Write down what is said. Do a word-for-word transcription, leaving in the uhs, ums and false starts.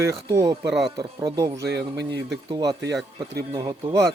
Хто оператор продовжує мені диктувати, як потрібно готувати.